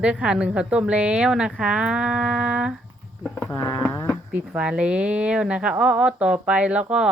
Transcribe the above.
เด้อค่ะหนึ่งข้าวต้มแล้วนะคะ ปิดฝา ปิดฝาแล้วนะคะอ้อต่อไปแล้วก็